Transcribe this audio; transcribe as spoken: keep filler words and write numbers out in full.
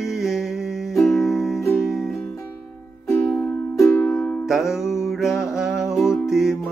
E. Taura o te.